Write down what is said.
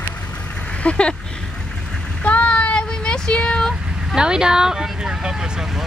Bye, we miss you. No, we don't.